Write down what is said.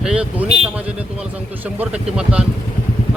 हे दोन्ही समाजाने तुम्हाला सांगतो 100% मतदान.